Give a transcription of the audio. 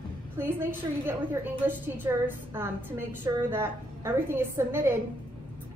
Please make sure you get with your English teachers to make sure that everything is submitted.